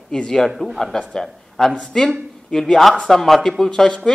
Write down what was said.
easier to understand. And still, you will be asked some multiple choice questions.